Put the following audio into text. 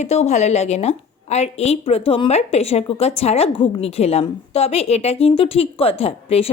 খেতেও ভালো লাগে না। আর এই প্রথমবার প্রেশার কুকার ছাড়া ঘুগনি খেলাম। তবে এটা কিন্তু ঠিক কথা, প্রেশার।